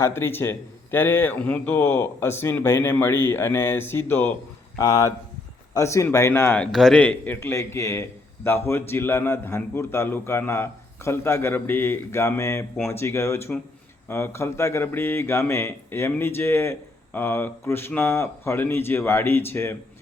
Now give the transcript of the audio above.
ખાતરી છે. ત્યારે હું તો અશ્વિનભાઈને મળી અને સીધો આ અશ્વિનભાઈના ઘરે, એટલે કે દાહોદ જિલ્લાના ધાનપુર તાલુકાના ખલતા ગરબડી ગામે પહોંચી ગયો છું. ખલતા ગરબડી ગામે એમની જે કૃષ્ણ ફળની જે વાડી છે.